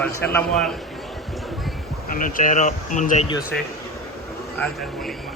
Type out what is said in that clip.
છેલ્લા બોલ. આનો ચહેરો મુંજાઈ ગયો છે. આ છે બોલિંગમાં.